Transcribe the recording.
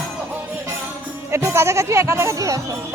একটু কাছাকাছি, কাছাকাছি আসো।